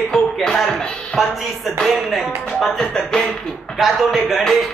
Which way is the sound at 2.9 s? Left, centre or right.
Centre.